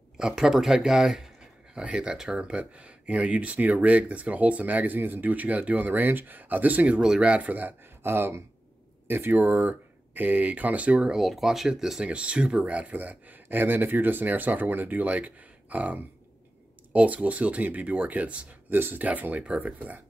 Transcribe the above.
A prepper type guy, I hate that term, but you know, you just need a rig that's going to hold some magazines and do what you got to do on the range. This thing is really rad for that. If you're a connoisseur of old quad shit, this thing is super rad for that. And then if you're just an airsofter wanting to do like old school SEAL Team BB War kits, this is definitely perfect for that.